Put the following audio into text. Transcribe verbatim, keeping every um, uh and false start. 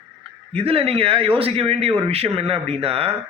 இதில் நீங்கள் யோசிக்க வேண்டிய ஒரு விஷயம் என்ன அப்படின்னா.